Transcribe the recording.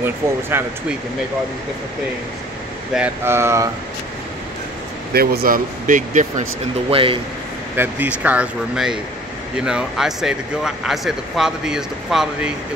When Ford was trying to tweak and make all these different things, that there was a big difference in the way that these cars were made. You know, I say the quality is the quality. It